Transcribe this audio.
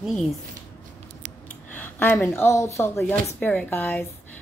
Sneeze. I'm an old soul with a young spirit, guys.